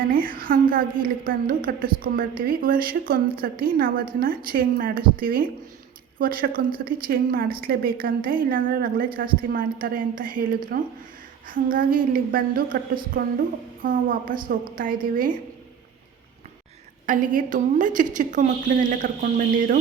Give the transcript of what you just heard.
ಹಾಗಾಗಿ ಇಲ್ಲಿಗೆ ಬಂದು ಕಟ್ಟಿಸ್ಕೊಂಬರ್ತೀವಿ. ವರ್ಷಕ್ಕೊಂದು ಸತಿ ನಾವು ಅದನ್ನು ಚೇಂಜ್ ಮಾಡಿಸ್ತೀವಿ. ವರ್ಷಕ್ಕೊಂದು ಸತಿ ಚೇಂಜ್ ಮಾಡಿಸ್ಲೇಬೇಕಂತೆ, ಇಲ್ಲಾಂದರೆ ರಗಳೆ ಜಾಸ್ತಿ ಮಾಡ್ತಾರೆ ಅಂತ ಹೇಳಿದ್ರು. ಹಾಗಾಗಿ ಇಲ್ಲಿಗೆ ಬಂದು ಕಟ್ಟಿಸ್ಕೊಂಡು ವಾಪಸ್ ಹೋಗ್ತಾಯಿದ್ದೀವಿ. ಅಲ್ಲಿಗೆ ತುಂಬ ಚಿಕ್ಕ ಚಿಕ್ಕ ಮಕ್ಕಳನ್ನೆಲ್ಲ ಕರ್ಕೊಂಡು ಬಂದಿದ್ದರು.